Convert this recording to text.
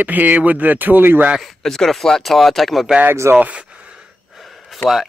Here with the Thule rack, it's got a flat tire, taking my bags off. Flat.